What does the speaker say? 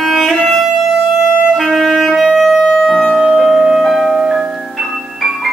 (no speech)